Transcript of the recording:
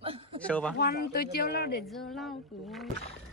Sơ vào. Khoan từ chiều là đến giờ lao cứ.